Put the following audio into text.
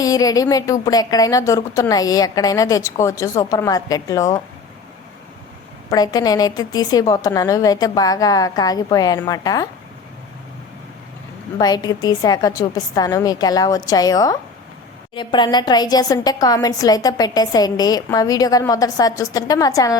ఈ రెడీమేడ్ ఇప్పుడు ఎక్కడైనా దొరుకుతున్నాయి, ఎక్కడైనా తెచ్చుకోవచ్చు సూపర్ మార్కెట్లో. ఇప్పుడైతే నేనైతే తీసేయబోతున్నాను. ఇవైతే బాగా కాగిపోయాయి అనమాట. బయటికి తీసాక చూపిస్తాను మీకు ఎలా వచ్చాయో. మీరు ఎప్పుడన్నా ట్రై చేస్తుంటే కామెంట్స్లో అయితే పెట్టేసేయండి. మా వీడియో కానీ మొదటిసారి చూస్తుంటే మా ఛానల్.